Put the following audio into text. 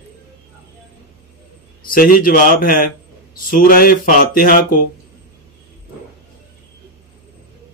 सही जवाब है सूरह फातिहा को।